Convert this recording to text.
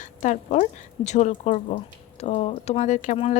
তারপর ঝোল করব। তো তোমাদের কেমন?